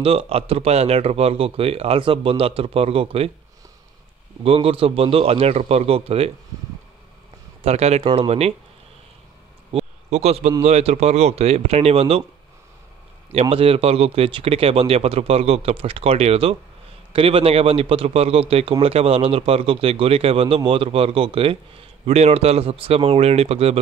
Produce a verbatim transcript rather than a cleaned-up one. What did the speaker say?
ಬಂದು ಹತ್ತು ರೂಪಾಯಿ ಹನ್ನೆರಡು ರೂಪಾಯಿವರೆಗೂ ಹೋಗ್ತದೆ. ಹಾಲು ಸೊಪ್ಪು ಬಂದು ಹತ್ತು ರೂಪಾಯಿವರೆಗೂ ಹೋಗ್ತದೆ. ಗೋಂಗೂರು ಸೊಪ್ಪು ಬಂದು ಹನ್ನೆರಡು ರೂಪಾಯಿವರೆಗೂ ಹೋಗ್ತದೆ. ತರಕಾರಿ ರೇಟ್ ನೋಡೋಣ ಬನ್ನಿ. ಹೂಕೋಸು ಬಂದು ನೂರೈವತ್ತು ರೂಪಾಯಿವರೆಗೂ ಹೋಗ್ತದೆ. ಬಟಾಣಿ ಬಂದು ಎಂಬತ್ತೈದು ರೂಪಾಯಿವರೆಗೂ ಹೋಗ್ತದೆ. ಚಿಕ್ಕಡಿಕಾಯಿ ಬಂದು ಎಪ್ಪತ್ತು ರೂಪಾಯಿವರೆಗೂ ಹೋಗ್ತದೆ, ಫಸ್ಟ್ ಕ್ವಾಲಿಟಿ ಇರೋದು. ಕರಿ ಬದನೆಕಾಯಿ ಬಂದು ಇಪ್ಪತ್ತು ರೂಪಾಯಿವರೆಗೂ ಹೋಗ್ತದೆ. ಕುಂಬಳಕಾಯಿ ಬಂದು ಹನ್ನೊಂದು ರೂಪಾಯಿವರೆಗೂ ಹೋಗ್ತದೆ. ಗೋರಿಕಾಯಿ ಬಂದು ಮೂವತ್ತು ರೂಪಾಯಿವರೆಗೂ ಹೋಗ್ತದೆ. ವಿಡಿಯೋ ನೋಡ್ತಾ ಎಲ್ಲ ಸಬ್ಸ್ಕ್ರೈಬ್ ಮಾಡಿ, ವಿಡಿಯೋ ನೋಡಿ ಪಕ್ಕದ.